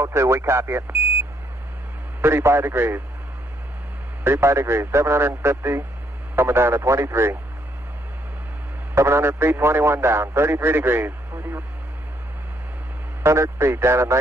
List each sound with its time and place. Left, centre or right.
0.0 s a man's voice: right
2.2 s a man's voice: right
4.2 s a man's voice: right
8.9 s a man's voice: right
13.2 s a man's voice: right